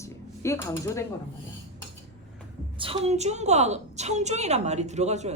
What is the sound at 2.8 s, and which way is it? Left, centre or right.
A woman's voice, centre.